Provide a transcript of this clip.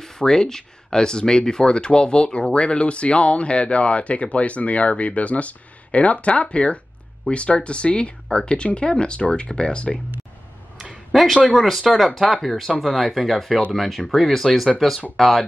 Fridge. This is made before the 12-volt revolution had taken place in the RV business. And up top here, we start to see our kitchen cabinet storage capacity. And actually, we're going to start up top here. Something I think I've failed to mention previously is that this